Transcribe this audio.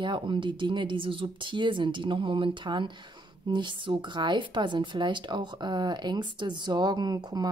Um die Dinge, die so subtil sind, die noch momentan nicht so greifbar sind. Vielleicht auch Ängste, Sorgen, Kummer.